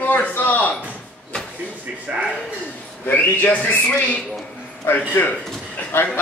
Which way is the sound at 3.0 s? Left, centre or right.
Left.